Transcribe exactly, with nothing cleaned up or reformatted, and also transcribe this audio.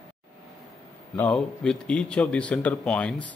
Now with each of the center points,